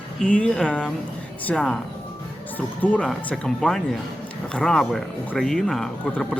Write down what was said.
І ця структура, ця компанія Граве Україна, котра